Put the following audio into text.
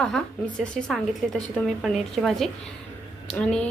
पहा, मी जशी सांगितली तशी तुम्ही पनीरची भाजी आणि.